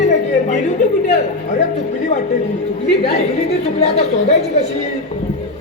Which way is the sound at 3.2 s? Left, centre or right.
Left.